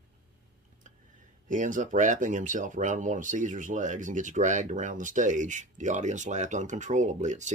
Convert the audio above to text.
He ends up wrapping himself around one of Caesar's legs and gets dragged around the stage. The audience laughed uncontrollably at